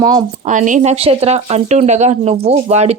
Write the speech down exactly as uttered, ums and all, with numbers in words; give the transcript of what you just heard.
Ma'am అని నక్షత్ర అంటుండగా, నువ్వు వాడి.